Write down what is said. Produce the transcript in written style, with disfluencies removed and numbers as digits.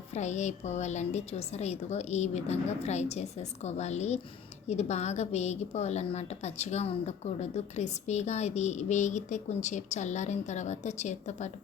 Fry అయిపోవాలండి. చూసారా, ఇదిగో ఈ విధంగా ఫ్రై చేసేసుకోవాలి. ఇది బాగా వేగిపోవాలన్నమాట, పచ్చిగా ఉండకూడదు. క్రిస్పీగా ఇది వేగితే కొంచెం చల్లారిన తర్వాత చేత్తో పాటు.